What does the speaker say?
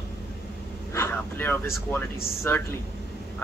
A player of his quality certainly.